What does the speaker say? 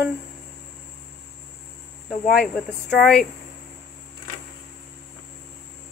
The white with the stripe.